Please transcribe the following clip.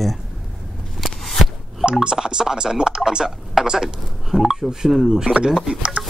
صفحة 7 مساء النور. الرسائل. خلينا نشوف شنو المشكلة.